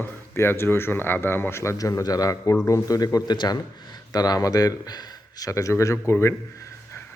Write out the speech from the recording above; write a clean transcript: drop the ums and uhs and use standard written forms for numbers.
পেঁয়াজ, রসুন, আদা মশলার জন্য যারা কোল্ড রুম তৈরি করতে চান তারা আমাদের সাথে যোগাযোগ করবেন।